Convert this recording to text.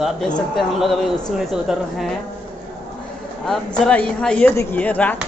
आप देख सकते हैं हम लोग अभी उस सीढ़ी से उतर रहे हैं। आप ज़रा यहाँ ये देखिए, रात।